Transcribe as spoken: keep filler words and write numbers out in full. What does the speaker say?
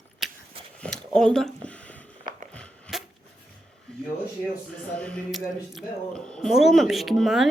Oldu. Yok, şey yok, size zaten menüyü vermiştim ben. O, o Mor olmamış gibi, mavi.